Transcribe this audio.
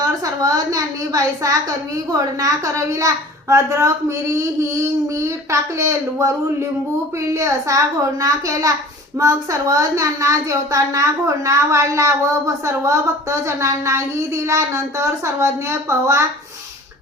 सर्वज्ञांनी बाईसा करवी घोडणा करविला. अद्रक, मिरी, हिंग, मीठ टाकले, वरून लिंबू पिळले, असा घोडणा केला. मग सर्वज्ञांना जेवताना घोडणा वाढला व सर्व भक्तजनांनाही दिला. नंतर सर्वज्ञ पवा.